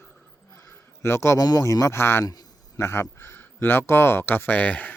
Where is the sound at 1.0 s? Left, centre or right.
Left.